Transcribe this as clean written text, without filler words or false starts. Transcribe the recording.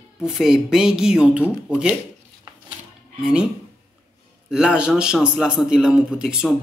Pou fè beny giyon tou, ok. Men ni. Lajan, chans, lasante, lanmou, pwoteksyon.